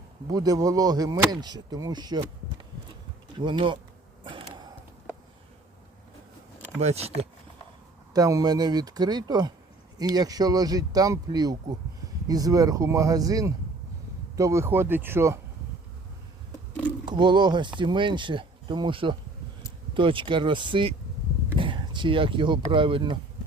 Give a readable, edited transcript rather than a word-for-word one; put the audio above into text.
Буде вологи менше, тому що воно, бачите, там в мене відкрито, і якщо ложить там плівку і зверху магазин, то виходить, що вологості менше, тому що точка роси, чи як його правильно.